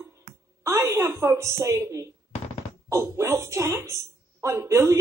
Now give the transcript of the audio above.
I have folks say to me, a wealth tax on billions?